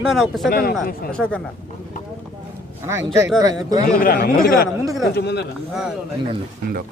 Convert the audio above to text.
ఒక సెకండ్ అన్న, అశోక్ అన్న. అన్నా, ఇంకా ముందుకు రా, ముందుకు రా. ఉండు, ఉండు.